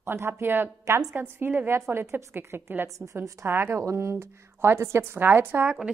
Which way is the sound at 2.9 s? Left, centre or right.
Right.